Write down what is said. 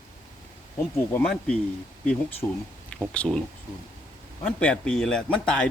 ผมปลูกประมาณปี 60 60 60มัน8 ปีแหละมันตาย